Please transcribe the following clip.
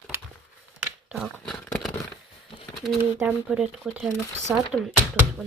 Так. Там порядку треба написати. Тут.